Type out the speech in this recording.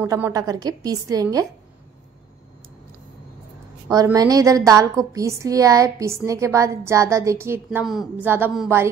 मोटा मोटा करके पीस लेंगे। और मैंने इधर दाल को पीस लिया है। पीसने के बाद ज़्यादा देखिए इतना ज़्यादा बारीक।